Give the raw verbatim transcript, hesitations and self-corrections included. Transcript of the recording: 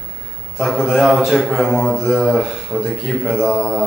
Tako da ja očekujem od, od ekipe da